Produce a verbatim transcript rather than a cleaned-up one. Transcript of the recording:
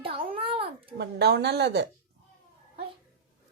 Down ಅಂತ. ಮತ್ತು down ಅಲ್ಲ ಅದು.